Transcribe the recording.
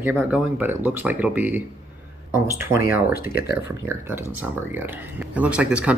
About going, but it looks like it'll be almost 20 hours to get there from here. That doesn't sound very good. It looks like this country.